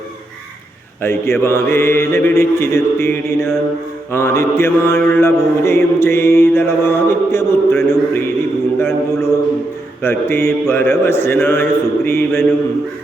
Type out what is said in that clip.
ഐക്യഭാവേന പിടിച്ചിരുത്തിയിടിനാൻ. ആദിത്യമായുള്ള പൂജയും ചെയ്തളവാദിത്യപുത്രനും പ്രീതി പൂണ്ടാൻ കുലവും ഭക്തി പരവശനായ സുഗ്രീവനും.